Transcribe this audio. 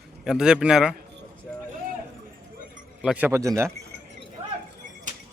ఎంత చెప్పినారు? 1,18,000.